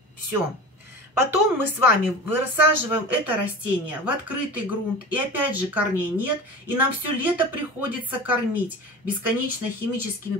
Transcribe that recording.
Все. Потом мы с вами высаживаем это растение в открытый грунт, и опять же корней нет, и нам все лето приходится кормить бесконечно химическими.